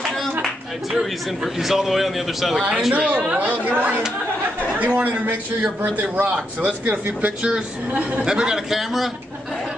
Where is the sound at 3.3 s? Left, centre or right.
Right.